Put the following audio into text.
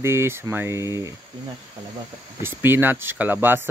May Spinach, kalabasa. Spinach, kalabasa.